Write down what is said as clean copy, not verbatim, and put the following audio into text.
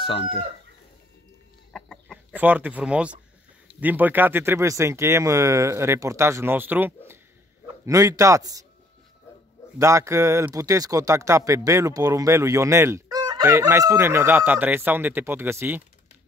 Sante. Foarte frumos. Din păcate trebuie să încheiem reportajul nostru. Nu uitați, dacă îl puteți contacta pe Belu Porumbelu Ionel, mai spune-ne o dată adresa unde te pot găsi.